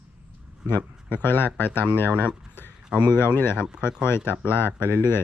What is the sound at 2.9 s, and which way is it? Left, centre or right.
Speech, right.